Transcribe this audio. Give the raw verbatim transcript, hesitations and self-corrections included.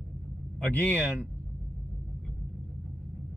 Again,